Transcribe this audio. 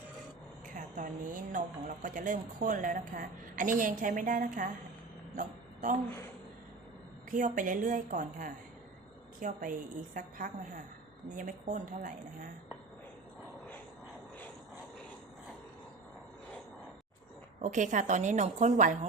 ค่ะ ตอนนี้นมของเราก็จะเริ่มข้นแล้วนะคะ อันนี้ยังใช้ไม่ได้นะคะ เราต้อง เคี่ยวไปเรื่อยๆก่อนค่ะ เคี่ยวไปอีกสักพักนะคะนี่ยังไม่ข้นเท่าไหร่นะคะ โอเคค่ะ ตอนนี้นมข้นหวานของ